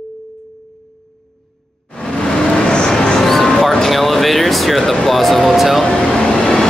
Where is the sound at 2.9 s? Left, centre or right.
Centre.